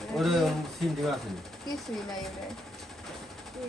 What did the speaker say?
ওরে সিম টিম আসেনি। কিছুই নাই ওরে।